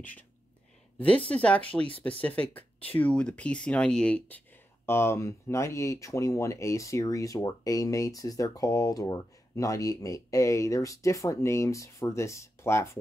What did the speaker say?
This is actually specific to the PC98 9821A series, or A-Mates as they're called, or 98 Mate A. There's different names for this platform.